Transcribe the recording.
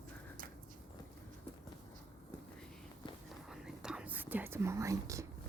Вони там сидять маленькі.